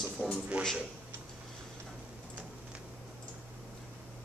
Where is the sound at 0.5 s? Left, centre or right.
Right.